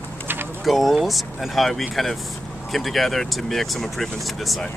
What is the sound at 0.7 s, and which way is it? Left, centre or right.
Speech, centre.